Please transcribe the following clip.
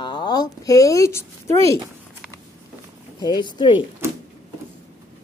好，Page 3，Page 3。